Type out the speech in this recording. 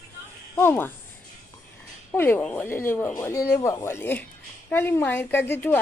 ও মা, ওলে বাবা লে বাবা লে বাবা লে, খালি মায়ের কাছে একটু।